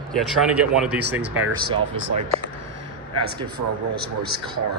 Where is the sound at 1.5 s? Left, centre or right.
Right.